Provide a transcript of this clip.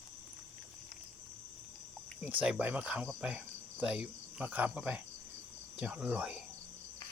ใส่ใบมะขามเข้าไป ใส่มะขามเข้าไป จะอร่อย